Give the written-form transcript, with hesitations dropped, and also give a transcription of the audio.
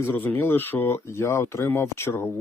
Зрозуміли, що я отримав чергову.